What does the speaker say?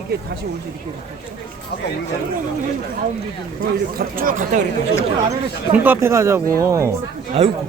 이게 다시 오지 이렇게. 그럼 이렇게 쭉 갔다 이렇게 다시 오지. 콩카페 가자고. 아유.